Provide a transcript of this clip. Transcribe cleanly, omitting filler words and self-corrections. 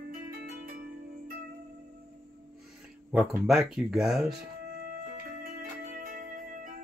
Welcome back, you guys.